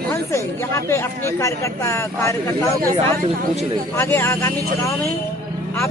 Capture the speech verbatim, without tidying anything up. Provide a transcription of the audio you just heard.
ढंग से यहाँ पे अपने कार्यकर्ता कार्यकर्ताओं के साथ आगे आगामी चुनाव में। आप।